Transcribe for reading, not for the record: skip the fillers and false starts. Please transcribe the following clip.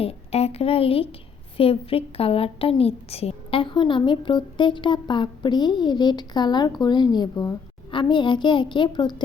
Acrylic fabric কালারটা নিচ্ছি। এখন আমি প্রত্যেকটা পাপড়ি রেড কালার করে নেব। আমি একে একে প্রত্যেক।